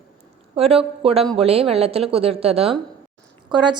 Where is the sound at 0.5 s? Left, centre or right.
Right.